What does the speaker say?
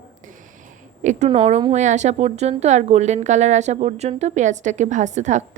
একটু নরম হয়ে আসা পর্যন্ত আর গোল্ডেন কালার আসা পর্যন্ত পেঁয়াজটাকে ভাজতে থাকতে।